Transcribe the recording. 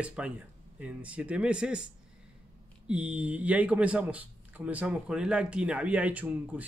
España en 7 meses y ahí comenzamos. Comenzamos con el acting. Había hecho un curso.